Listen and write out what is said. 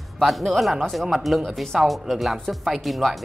Và nữa là nó sẽ có mặt lưng ở phía sau được làm xước phay kim loại.